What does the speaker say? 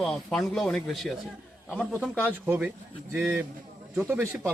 ফান্ডগুলো অনেক বেশি আছে। আমার প্রথম কাজ হবে যে যত বেশি।